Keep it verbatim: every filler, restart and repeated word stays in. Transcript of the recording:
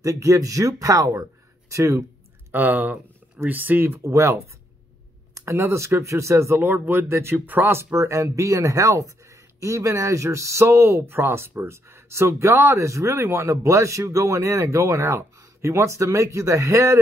that gives you power to uh, receive wealth. Another scripture says, the Lord would that you prosper and be in health, even as your soul prospers. So God is really wanting to bless you going in and going out. He wants to make you the head.